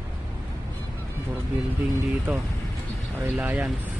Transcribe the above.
Building dito. Reliance.